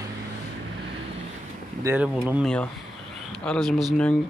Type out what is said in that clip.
Deri bulunmuyor. Aracımızın ön